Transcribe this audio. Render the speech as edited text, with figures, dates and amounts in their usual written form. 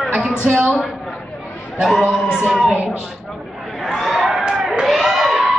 I can tell that we're all on the same page.